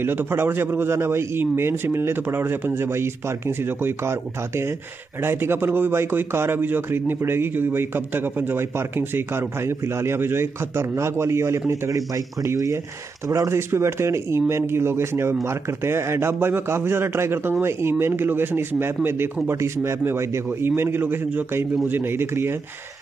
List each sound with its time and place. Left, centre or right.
0.0 s speech: right
13.3 s speech: right
19.6 s speech: right